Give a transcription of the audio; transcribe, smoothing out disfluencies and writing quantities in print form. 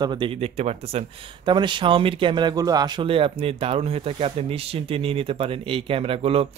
আপনারা দেখতে পারতেছেন। তার মানে Xiaomiর ক্যামেরাগুলো আসলে আপনি দারুণ হয়ে থাকে, আপনি নিশ্চিন্তে নিয়ে নিতে পারেন এই ক্যামেরাগুলো।